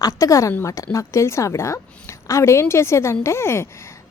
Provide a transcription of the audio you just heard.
అత్తగారు అనమాట, నాకు తెలుసు ఆవిడ. ఆవిడ ఏం చేసేదంటే,